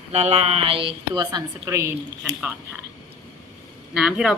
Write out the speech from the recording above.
ละลายตัว sunscreen กันก่อนค่ะ น้ำที่เรา